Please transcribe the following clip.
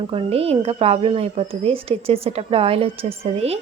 అనుకోండి ఇంకా ప్రాబ్లం అయిపోతుంది, స్టిచ్ చేసేటప్పుడు ఆయిల్ వచ్చేస్తుంది.